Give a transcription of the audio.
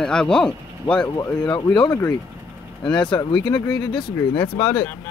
I won't. Why? You know, we don't agree, and that's we can agree to disagree, and that's about it.